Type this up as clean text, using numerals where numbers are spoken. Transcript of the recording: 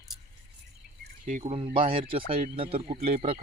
हे इकडून बाहेरच्या साईडनं तर कुठल्याही प्रकार.